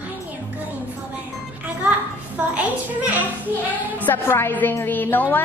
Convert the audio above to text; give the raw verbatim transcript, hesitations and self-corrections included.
快两个 info 罢了。I got four A's from my S P M. Surprisingly, no one.